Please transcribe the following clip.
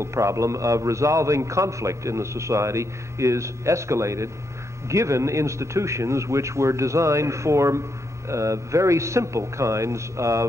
Problem of resolving conflict in the society is escalated, given institutions which were designed for very simple kinds of